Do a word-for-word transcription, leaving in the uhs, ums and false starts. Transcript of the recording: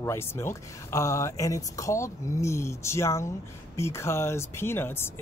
Rice milk, uh, and it's called 米浆 because peanuts.